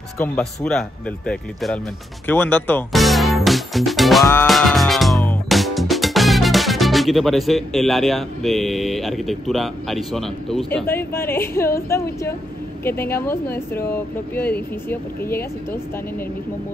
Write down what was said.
Es con basura del TEC, literalmente. Qué buen dato. ¡Wow! ¿Y qué te parece el área de arquitectura Arizona? ¿Te gusta? Está bien padre, me gusta mucho que tengamos nuestro propio edificio porque llegas y todos están en el mismo mood.